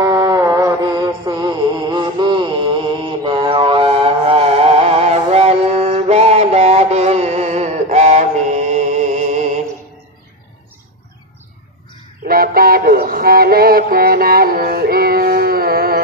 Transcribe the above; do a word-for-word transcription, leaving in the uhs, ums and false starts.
Sinin wa hadzal baladil amin. Laqad khalaqnal.